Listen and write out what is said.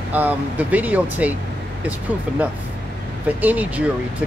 The videotape is proof enough for any jury to